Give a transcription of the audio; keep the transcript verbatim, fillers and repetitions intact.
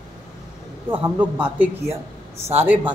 तो हम लोग बातें किया, सारे बात।